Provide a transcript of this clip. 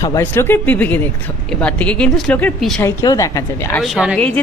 সবাই শ্লোকের পিপিকে দেখতো, এবার থেকে কিন্তু শ্লোকের পিসাইকেও দেখা যাবে। আর সঙ্গেই যে